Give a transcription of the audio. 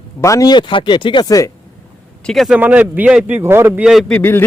বানিয়ে থাকে, ঠিক আছে, ঠিক আছে, মানে ভিআইপি ঘর, ভিআইপি বিল্ডিং।